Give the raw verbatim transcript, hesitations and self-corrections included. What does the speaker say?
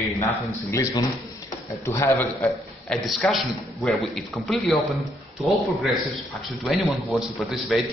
In Athens, in Lisbon, uh, to have a, a, a discussion where we, it's completely open to all progressives, actually to anyone who wants to participate.